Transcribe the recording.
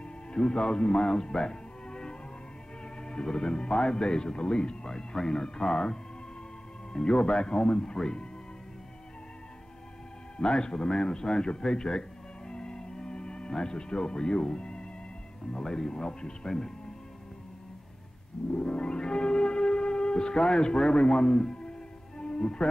2,000 miles back. It would have been 5 days at the least by train or car, and you're back home in 3. Nice for the man who signs your paycheck. Nicer still for you and the lady who helps you spend it. The sky is for everyone who travels.